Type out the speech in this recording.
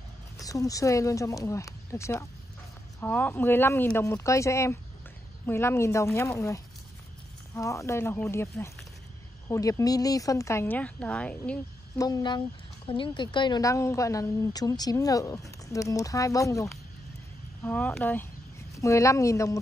Sum xuê luôn cho mọi người, được chưa? Đó, 15.000 đồng một cây cho em. 15.000 đồng nhé mọi người. Đó, đây là hồ điệp này. Hồ điệp mini phân cành nhá. Đấy, những bông đang có những cái cây nó đang gọi là chúm chím nở được 1-2 bông rồi. Đó, đây. 15.000 đồng một.